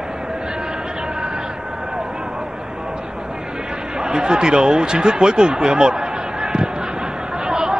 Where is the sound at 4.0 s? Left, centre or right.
Right.